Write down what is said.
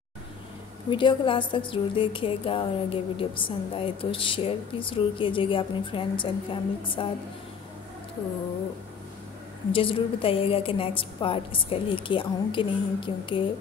Video को last तक ज़रूर देखिएगा और अगर वीडियो पसंद आए तो शेयर भी ज़रूर कीजिएगा अपने friends and family के साथ। तो मुझे ज़रूर बताइएगा कि नेक्स्ट पार्ट इसका लेके आऊँ कि नहीं, क्योंकि।